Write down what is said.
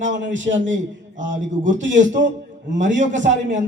అన్న విషయాన్ని నీకు గుర్తు చేస్తూ మరి ఒకసారి మీ.